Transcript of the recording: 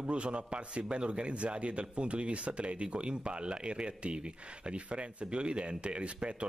Sono apparsi ben organizzati e dal punto di vista atletico in palla e reattivi. La differenza più evidente rispetto